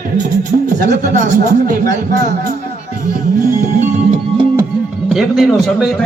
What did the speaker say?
જગતના શોખની માલમાં એક દીનો સમય.